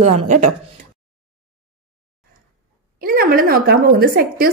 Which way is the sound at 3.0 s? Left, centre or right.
Right.